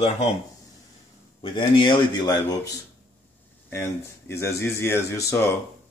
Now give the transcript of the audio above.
Home with any LED light bulbs, and it's as easy as you saw.